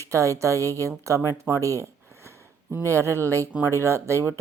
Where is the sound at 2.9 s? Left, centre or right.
Right.